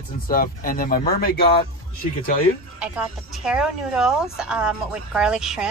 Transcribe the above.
And stuff. And then my mermaid got, she could tell you. I got the taro noodles with garlic shrimp.